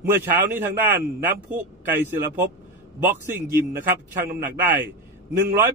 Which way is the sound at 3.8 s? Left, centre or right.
Right.